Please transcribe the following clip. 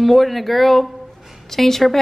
More than a girl change her